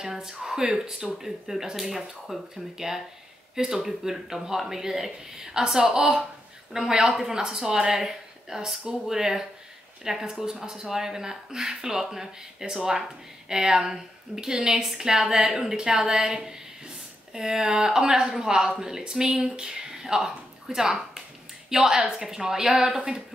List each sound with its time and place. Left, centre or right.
0.0 s speech: centre
2.8 s a woman's voice: centre